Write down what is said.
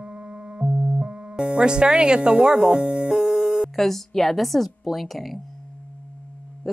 We're starting to get the warble. Because, yeah, this is blinking.